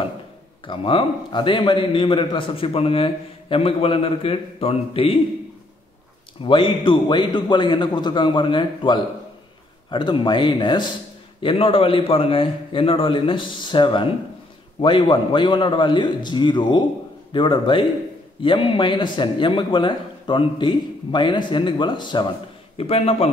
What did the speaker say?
Comma அதே மாதிரி நியூமரேட்டரை substitute பண்ணுங்கள். எம்முக்கு பதில் என்ன இருக்குது? 20. Y2, Y2க்கு பதில் என்ன கொடுத்துருக்காங்க பாருங்கள், 12. அடுத்து மைனஸ் என்னோட வேல்யூ பாருங்கள், என்னோட வேல்யூ என்ன? 7. Y1, Y1ஓட value 0 divided by m minus n, எம்முக்கு பதில் 20 மைனஸ் என்னுக்கு பதில் 7. இப்போ என்ன பண்ணலாம்?